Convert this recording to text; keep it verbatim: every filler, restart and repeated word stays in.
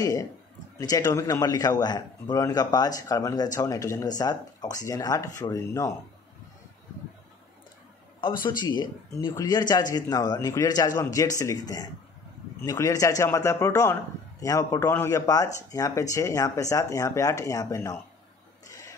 ये नीचे atomic number लिखा हुआ है, बोरॉन का पाँच, कार्बन का छः, नाइट्रोजन का सात, ऑक्सीजन आठ, फ्लोरीन नौ। अब सोचिए न्यूक्लियर चार्ज कितना होगा। न्यूक्लियर चार्ज को हम जेड से लिखते हैं। न्यूक्लियर चार्ज का मतलब प्रोटॉन, तो यहाँ पर प्रोटॉन हो गया पाँच, यहाँ पे छः, यहाँ पे सात, यहाँ पे आठ, यहाँ पे नौ।